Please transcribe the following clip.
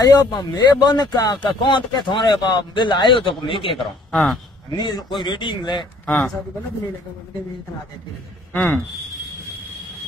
आयो, मैं बन का कौन के थोरे बिल आयो तो मैं के करूं? हाँ। नहीं कोई रीडिंग ले। हाँ।